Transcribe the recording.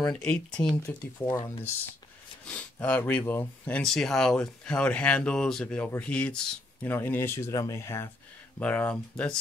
Run 1854 on this Reevo and see how it handles, if it overheats, you know, any issues that I may have. But that's